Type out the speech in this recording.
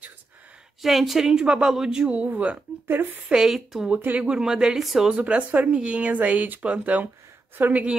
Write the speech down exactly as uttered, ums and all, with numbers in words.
Gente, cheirinho de babalu de uva. Perfeito. Aquele gourmand delicioso para as formiguinhas aí de plantão. Formiguinhas.